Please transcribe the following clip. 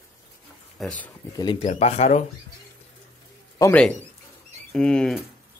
Eso, y que limpia el pájaro. Hombre,